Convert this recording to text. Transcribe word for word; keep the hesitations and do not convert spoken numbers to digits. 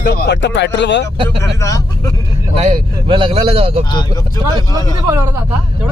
फक्त पेट्रोल. नाही, मग लग्नाला जा गपचूप. तुला किती फॉलोअर आता?